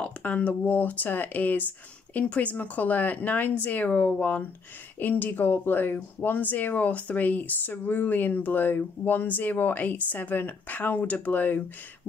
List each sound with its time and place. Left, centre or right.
0.0 s speech: centre